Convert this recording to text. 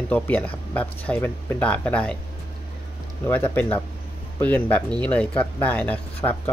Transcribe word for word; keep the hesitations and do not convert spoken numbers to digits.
ตัวเปลี่ยนนะครับ แบบใช้เป็นเป็นดาบก็ได้ หรือว่าจะเป็นแบบปืนแบบนี้เลยก็ได้นะครับก็